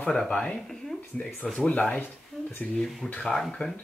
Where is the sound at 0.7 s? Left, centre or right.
Centre.